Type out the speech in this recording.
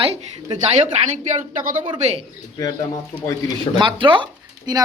তো যাই হোক, রানিং পেয়ারটা কত পড়বে? পেয়ারটা মাত্র 3500 টাকা। মাত্র।